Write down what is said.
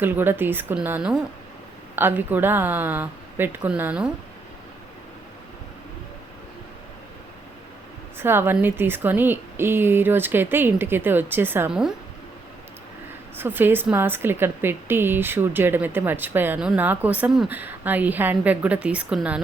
కూడా తీసుకున్నాను, అవి కూడా పెట్టుకున్నాను. సో అవన్నీ తీసుకొని ఈ రోజుకైతే ఇంటికైతే వచ్చేసాము. సో ఫేస్ మాస్క్లు ఇక్కడ పెట్టి షూట్ చేయడం అయితే మర్చిపోయాను. నా కోసం ఈ హ్యాండ్ బ్యాగ్ కూడా తీసుకున్నాను.